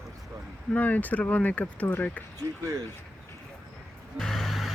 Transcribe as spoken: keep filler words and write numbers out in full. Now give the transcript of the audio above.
No i czerwony kapturek. Dziękuję.